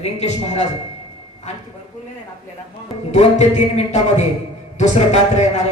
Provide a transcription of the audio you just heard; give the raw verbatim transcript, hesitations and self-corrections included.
रिंकेश महाराज, आणखी भरपूर वेळ आहे ना आपल्याला. दोन ते तीन मिनिटामध्ये दुसरं पात्र येणार आहे.